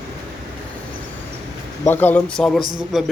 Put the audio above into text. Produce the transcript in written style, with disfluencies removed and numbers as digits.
Bakalım, sabırsızlıkla.